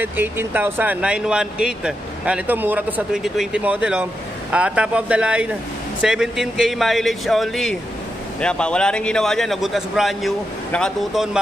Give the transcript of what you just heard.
18,918. Ayan, ito mura to sa 2020 model, oh. Top of the line, 17K mileage only. Ayan pa, wala rin ginawa dyan, good as brand new, naka two-tone.